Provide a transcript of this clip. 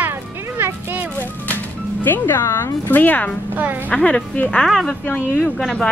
This is my favorite. Ding dong. Liam, What? I have a feeling you're going to buy.